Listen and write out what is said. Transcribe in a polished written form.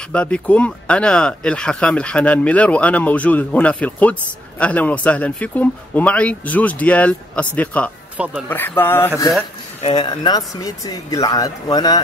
مرحبا بكم، أنا الحخام الحنان ميلر وأنا موجود هنا في القدس. أهلا وسهلا فيكم، ومعي زوج ديال أصدقاء. تفضل. مرحبا. مرحبا. أنا سميتي قلعاد وأنا.